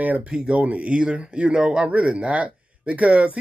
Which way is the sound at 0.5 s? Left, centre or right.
Right.